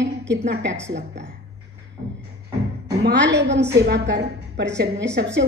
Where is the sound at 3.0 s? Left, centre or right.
Right.